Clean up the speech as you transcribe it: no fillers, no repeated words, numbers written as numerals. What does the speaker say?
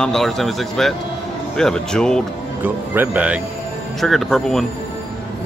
$1.76 bet. We have a jeweled red bag. Triggered the purple one.